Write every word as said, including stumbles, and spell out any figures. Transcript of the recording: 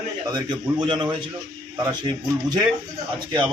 তাদেরকে ভুল বোঝানো হয়েছিল। তারা সেই ভুল বুঝে আজকে আবার।